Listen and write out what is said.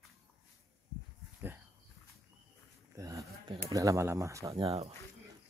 Ya. Kita nggak boleh lama-lama soalnya.